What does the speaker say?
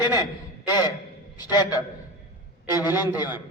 ને એ સ્ટેટ એ વિલીન થયું એમ.